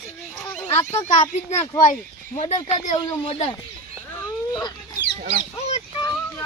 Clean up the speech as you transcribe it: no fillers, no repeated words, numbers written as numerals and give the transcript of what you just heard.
આ તો કાપી જ નાખવાય, મર્ડર કરી દેવું છે, મર્ડર.